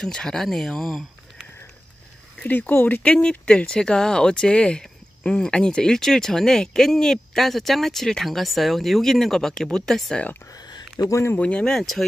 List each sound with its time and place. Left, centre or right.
0.0 s speech: centre
2.4 s speech: left
3.0 s speech: centre
11.1 s speech: left
11.3 s speech: left
11.6 s speech: centre